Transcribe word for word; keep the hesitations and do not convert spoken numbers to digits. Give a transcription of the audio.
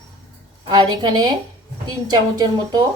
আর এখানে তিন চামচের মতো।